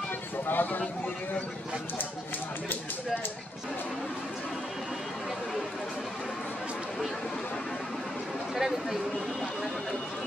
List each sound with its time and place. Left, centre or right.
0.5 s speech: left
0.7 s speech: left
8.5 s speech: centre